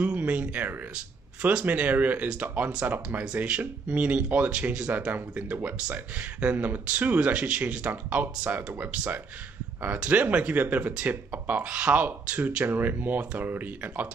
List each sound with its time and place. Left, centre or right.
0.0 s speech: right